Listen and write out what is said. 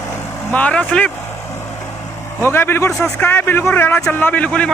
मारा स्लिप हो गया बिल्कुल सब्सक्राइब, बिल्कुल रेड़ा चल रहा बिल्कुल ही।